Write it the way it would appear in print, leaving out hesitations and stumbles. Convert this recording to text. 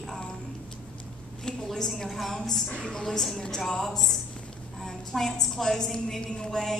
People losing their homes, people losing their jobs, plants closing, moving away.